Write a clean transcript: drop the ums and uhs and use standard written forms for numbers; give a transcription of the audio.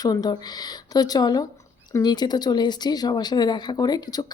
সুন্দর। তো চলো নিচে তো চলে এসেছি, সবার সাথে দেখা করে কিছু।